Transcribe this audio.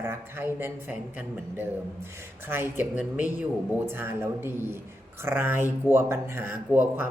รักใคร่แน่นแฟ้นกันเหมือนเดิม ใครเก็บเงินไม่อยู่บูชาแล้วดี ใครกลัวปัญหากลัวความ